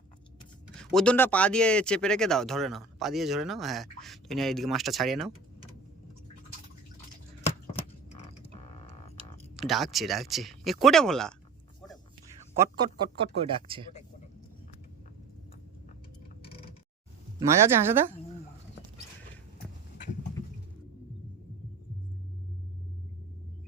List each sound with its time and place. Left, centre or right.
0.8 s speech: centre
9.6 s speech: centre
12.5 s speech: centre
17.7 s speech: centre